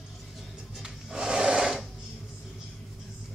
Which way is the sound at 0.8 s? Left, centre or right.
Centre.